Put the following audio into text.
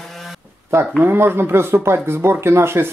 Так, ну и можно приступать к сборке нашей.